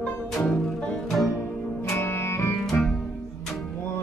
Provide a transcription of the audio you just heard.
(no speech)